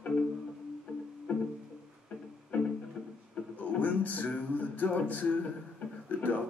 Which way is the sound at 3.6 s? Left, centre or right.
Left.